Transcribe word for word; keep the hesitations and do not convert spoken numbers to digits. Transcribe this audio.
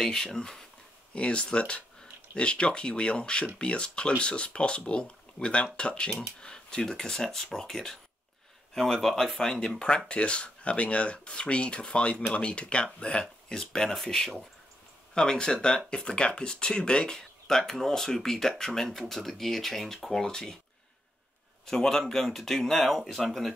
Is that this jockey wheel should be as close as possible without touching to the cassette sprocket. However, I find in practice having a three to five millimeter gap there is beneficial. Having said that, if the gap is too big, that can also be detrimental to the gear change quality. So what I'm going to do now is I'm going to